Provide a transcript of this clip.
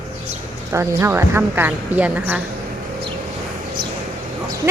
ตอนนี้เราก็ทำการเปลี่ยนนะคะ